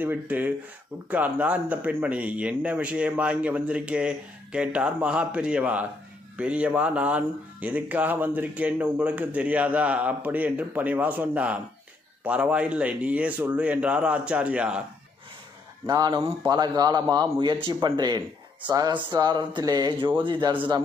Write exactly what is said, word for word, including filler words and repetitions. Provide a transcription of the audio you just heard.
விட்டு உட்கார்ந்தார் இந்த பெண்மணி. என்ன விஷயமா இங்கே வந்திருக்கே கேட்டார் மகா பெரியவா. பெரியவா, நான் எதுக்காக வந்திருக்கேன்னு உங்களுக்கு தெரியாதா அப்படி என்று பணிவா சொன்னான். பரவாயில்லை, நீயே சொல்லு என்றார் ஆச்சாரியா. நானும் பல காலமா முயற்சி பண்றேன். சகஸ்ராரத்திலே ஜோதி தரிசனம்.